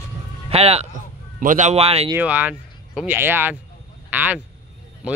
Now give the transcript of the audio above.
Hay là mượn tao qua này nhiêu à anh? Cũng vậy á anh. Anh.